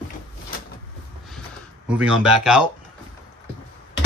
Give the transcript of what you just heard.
Moving on back out.